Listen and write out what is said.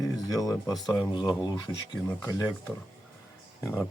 И сделаем, поставим заглушечки на коллектор и на.